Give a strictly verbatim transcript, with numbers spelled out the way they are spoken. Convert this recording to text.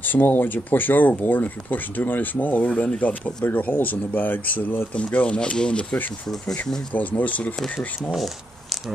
Small ones you push overboard, and if you're pushing too many small over, then you got to put bigger holes in the bags to let them go, and that ruined the fishing for the fishermen because most of the fish are small.